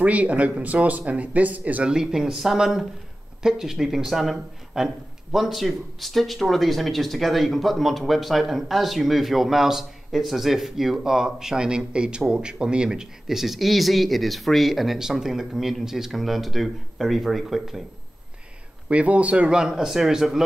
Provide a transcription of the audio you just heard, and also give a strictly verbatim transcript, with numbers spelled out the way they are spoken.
Free and open source, and this is a leaping salmon, a Pictish leaping salmon, and once you've stitched all of these images together, you can put them onto a website, and as you move your mouse, it's as if you are shining a torch on the image. This is easy, it is free, and it's something that communities can learn to do very, very quickly. We've also run a series of